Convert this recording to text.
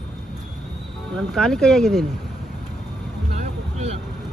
ನಾನು ಖಾಲಿ ಕೈಯಾಗಿದ್ದೀನಿ.